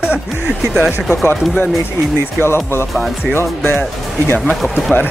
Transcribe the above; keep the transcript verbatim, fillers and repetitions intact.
Hitelesek akartunk lenni, és így néz ki alapból a páncélon, de igen, megkaptuk már.